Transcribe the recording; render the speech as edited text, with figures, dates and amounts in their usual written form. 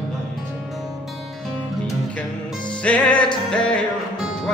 He can sit there and